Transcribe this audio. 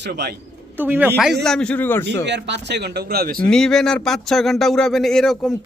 ভাই। তুমি ফাইজলামি শুরু করছো। নিবে আর 5-6 ঘন্টা উড়াবে। নিবেন আর 5-6 ঘন্টা উড়াবেন এরকম।